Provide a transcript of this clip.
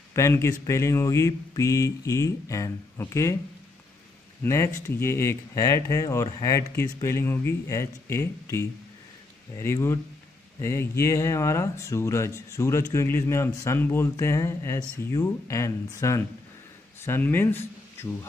Pen की spelling होगी PEN। Okay, next ये एक हैट है और हैट की स्पेलिंग होगी HAT। Very good. ये है हमारा सूरज। सूरज को इंग्लिश में हम सन बोलते हैं, SUN, सन। सन मीन्स चूहा।